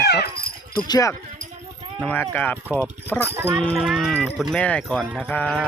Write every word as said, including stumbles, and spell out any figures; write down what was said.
ครับ ทุกเชือก นำมากราบขอบพระคุณ คุณแม่ก่อนนะครั